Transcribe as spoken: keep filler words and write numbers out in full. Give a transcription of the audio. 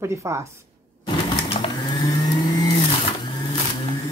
Pretty fast.